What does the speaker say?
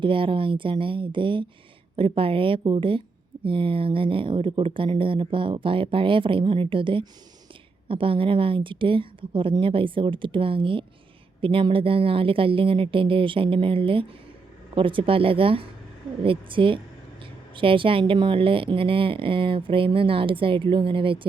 വേറെ വാങ്ങിച്ചതാണ്. ഇത് ഒരു പഴയ കൂട് അങ്ങനെ ഒരു കൊടുക്കാനുണ്ട് പറഞ്ഞപ്പോൾ പഴയ ഫ്രെയിമാണ് കേട്ടോ ഇത്. അപ്പോൾ അങ്ങനെ വാങ്ങിച്ചിട്ട് അപ്പോൾ കുറഞ്ഞ പൈസ കൊടുത്തിട്ട് വാങ്ങി. പിന്നെ നമ്മളിതാ 4 കല്ലിങ്ങനെ ഇട്ടതിന്റെ ശേഷം അതിന്റെ മുകളിൽ കുറച്ച് പലക വെച്ച് ശേഷം അതിന്റെ മുകളിൽ ഇങ്ങനെ ഫ്രെയിം 4 സൈഡിലും ഇങ്ങനെ വെച്ച്.